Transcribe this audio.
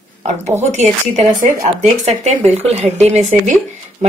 और बहुत ही अच्छी तरह से आप देख सकते हैं बिल्कुल हड्डी में से भी।